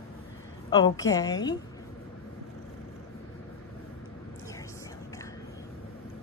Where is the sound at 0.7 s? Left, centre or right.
Centre.